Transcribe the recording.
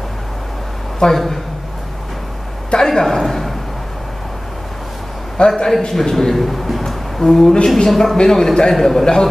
طيب، تعريف آخر، هذا التعريف يشمل شوية ونشوف إيش الفرق بينه وبين التعريف الأول. لاحظوا.